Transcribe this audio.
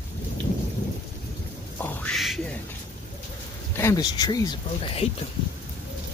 Oh shit. Damn, there's trees, bro. I hate them.